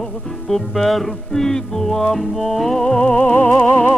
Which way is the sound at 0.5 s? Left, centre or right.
Centre.